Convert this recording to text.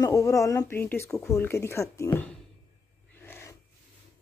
मैं ओवरऑल ना प्रिंट इसको खोल के दिखाती हूँ।